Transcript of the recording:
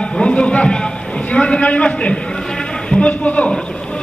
フロントスタッフ一丸となりまして、今年こそ。